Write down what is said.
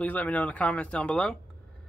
Please let me know in the comments down below.